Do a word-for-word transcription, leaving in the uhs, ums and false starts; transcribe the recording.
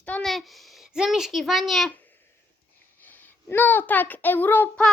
Tony, zamieszkiwanie, no tak, Europa.